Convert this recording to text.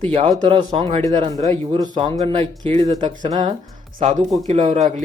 ಯಾವ ಥರ ಸಾಂಗ್ ಹಾಡಿದಾರಂದ್ರೆ, ಇವರು ಸಾಂಗನ್ನು ಕೇಳಿದ ತಕ್ಷಣ ಸಾಧು ಕೋಕಿಲ ಅವರಾಗಲಿ.